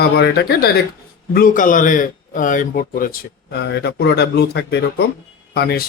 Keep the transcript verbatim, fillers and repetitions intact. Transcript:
আবার এটাকে direct blue কালারে ইম্পোর্ট করেছি। এটা পুরোটা ব্লু থাকবে এরকম পানির।